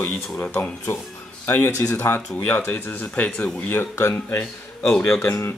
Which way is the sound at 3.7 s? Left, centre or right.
Left.